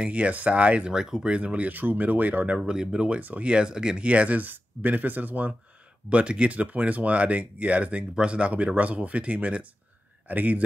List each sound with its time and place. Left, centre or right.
0.0 s speech: right
2.7 s speech: centre
3.2 s speech: right